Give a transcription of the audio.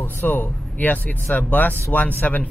So yes, it's a bus 175.